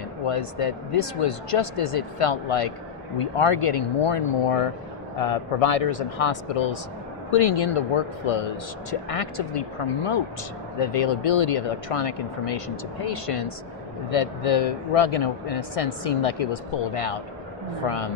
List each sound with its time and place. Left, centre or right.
0.3 s speech: left